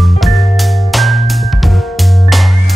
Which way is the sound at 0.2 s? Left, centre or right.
Centre.